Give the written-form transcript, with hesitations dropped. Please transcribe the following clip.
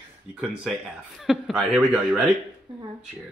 You couldn't say F. All right, here we go. You ready? Mm-hmm. Cheers.